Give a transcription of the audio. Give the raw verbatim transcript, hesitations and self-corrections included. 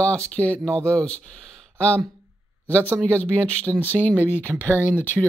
Exhaust kit and all those. Um, is that something you guys would be interested in seeing? Maybe comparing the two